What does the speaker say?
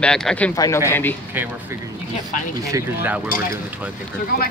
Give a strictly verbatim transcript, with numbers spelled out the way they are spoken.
Back. I couldn't find no candy. Okay, we're figuring. You can't find any candy. We figured it out where we're doing the toilet paper. So we're going back.